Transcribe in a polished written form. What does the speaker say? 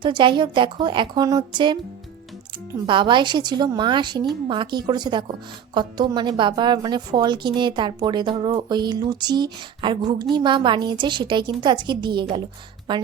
তো যাই হোক, দেখো এখন হচ্ছে বাবা এসেছিল, মা আসেনি। মা কী করেছে দেখো, কত মানে বাবা মানে ফল কিনে তারপরে ধরো ওই লুচি আর ঘুগনি মা বানিয়েছে, সেটাই কিন্তু আজকে দিয়ে গেল। মানে।